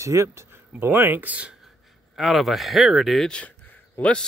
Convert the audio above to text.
Chipped blanks out of a Heritage. Let's